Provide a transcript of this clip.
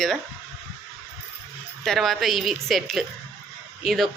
కదా. తర్వాత ఇవి సెట్లు, ఇదొక.